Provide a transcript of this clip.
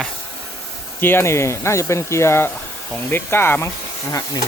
เกียร์นี่น่าจะเป็นเกียร์ของเดก้ามั้งนะฮะนี่